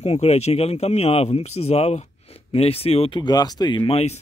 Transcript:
Concretinho que ela encaminhava, não precisava, né, esse outro gasto aí, mas.